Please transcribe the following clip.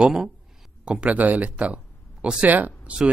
¿Cómo? Con plata del Estado. O sea,